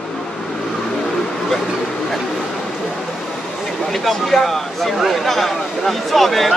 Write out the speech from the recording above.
你敢无啊？伊纸袂。